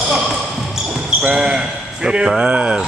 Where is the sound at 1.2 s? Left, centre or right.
Centre.